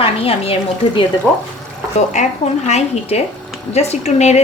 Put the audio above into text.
পানি আমি এর মধ্যে দিয়ে দেব। তো এখন হাই হিটে জাস্ট একটু নেড়ে।